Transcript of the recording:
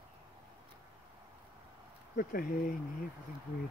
Put the hay in here, I think we